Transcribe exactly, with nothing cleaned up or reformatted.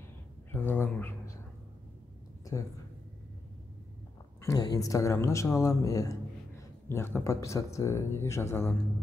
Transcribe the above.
Жаза аламын уже. Так, иә, Инстаграмына шыға аламын, иә, мына жақта «подписаться» неге жаза аламын.